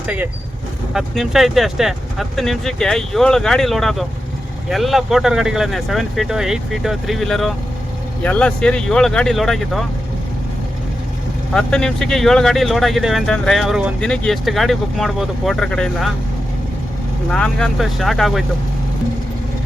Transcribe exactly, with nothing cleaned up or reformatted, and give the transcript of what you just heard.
ಹತ್ತು ನಿಮಿಷ ಇದ್ದೆ ಅಷ್ಟೇ. ಹತ್ತು ನಿಮಿಷಕ್ಕೆ ಏಳು ಗಾಡಿ ಲೋಡೋದು. ಎಲ್ಲ Porter ಗಾಡಿಗಳನ್ನೇ, seven feet, eight feet, three wheeler ಎಲ್ಲ ಸೇರಿ ಏಳು ಗಾಡಿ ಲೋಡಾಗಿದ್ದು. ಹತ್ತು ನಿಮಿಷಕ್ಕೆ ಏಳು ಗಾಡಿ ಲೋಡ್ ಆಗಿದ್ದೇವೆ ಅಂತಂದರೆ ಅವರು ಒಂದು ದಿನಕ್ಕೆ ಎಷ್ಟು ಗಾಡಿ ಬುಕ್ ಮಾಡ್ಬೋದು ಪೋರ್ಟರ್ ಕಡೆಯಿಂದ? ನನಗಂತೂ ಶಾಕ್ ಆಗೋಯ್ತು.